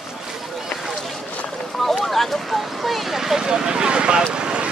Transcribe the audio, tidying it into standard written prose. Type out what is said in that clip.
អូអានោះពងពីរទៅ។